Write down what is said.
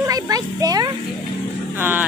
My bike there? Ah,